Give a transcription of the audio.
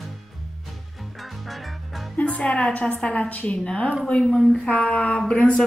În seara aceasta la cină voi mânca brânză.